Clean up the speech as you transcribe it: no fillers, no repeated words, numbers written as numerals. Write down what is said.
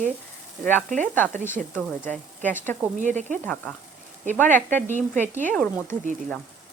রাখলে তাড়াতাড়ি সেদ্ধ হয়ে যায়। গ্যাসটা কমিয়ে রেখে ঢাকা। এবার একটা ডিম ফেটিয়ে ওর মধ্যে দিয়ে দিলাম।